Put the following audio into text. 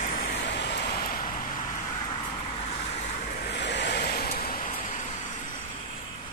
(no speech)